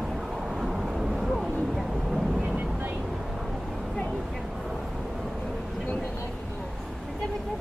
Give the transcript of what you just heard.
超いいじゃん。めっちゃいいじゃん。自分じゃないけど。めちゃめちゃ。